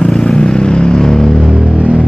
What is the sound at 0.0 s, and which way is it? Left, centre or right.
Vehicle, left.